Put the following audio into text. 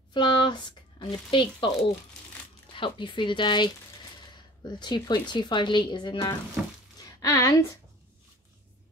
Flask and the big bottle to help you through the day with the 2.25 litres in that. And